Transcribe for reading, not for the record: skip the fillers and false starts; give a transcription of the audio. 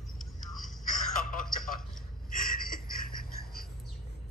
Trời.